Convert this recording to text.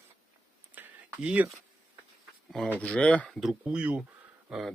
І вже друкую.